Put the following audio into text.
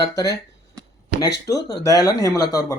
ಆಗ್ತಾರೆ. ನೆಕ್ಸ್ಟು ದಯಾಲನ್ ಹೇಮಲತಾ ಅವ್ರು ಬರ್ತಾರೆ.